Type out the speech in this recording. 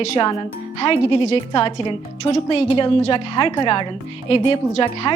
Eşyanın, her gidilecek tatilin, çocukla ilgili alınacak her kararın, evde yapılacak her